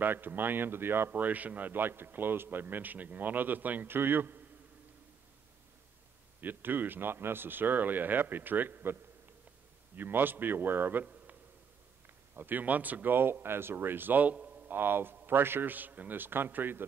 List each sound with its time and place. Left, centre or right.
0.0 s a man's voice: right
1.1 s a man's voice: right
6.4 s a man's voice: right
9.9 s a man's voice: right
12.4 s a man's voice: right
14.7 s a man's voice: right